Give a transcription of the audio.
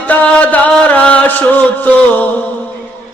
দারা সুতো।